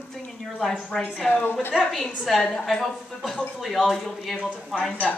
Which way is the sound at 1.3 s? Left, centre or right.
Left.